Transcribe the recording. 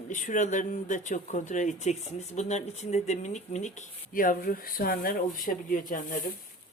Şuralarını da çok kontrol edeceksiniz. Bunların içinde de minik minik yavru soğanlar oluşabiliyor canlarım.